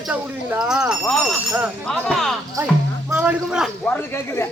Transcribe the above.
விடுவீங்களா? மாமா. மாமானு கூப்பிடா. குரல் கேக்குது.